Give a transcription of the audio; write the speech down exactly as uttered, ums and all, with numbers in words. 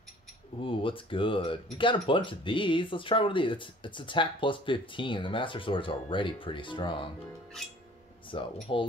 Ooh, what's good? We got a bunch of these. Let's try one of these. It's, it's attack plus fifteen. The Master Sword's already pretty strong. So we'll hold.